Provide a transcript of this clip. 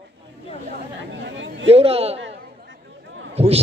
एउटा।